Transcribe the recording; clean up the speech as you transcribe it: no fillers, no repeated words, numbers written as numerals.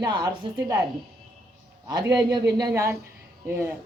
RSSലായിരുന്നു. അത് കഴിഞ്ഞ് പിന്നെ ഞാൻ.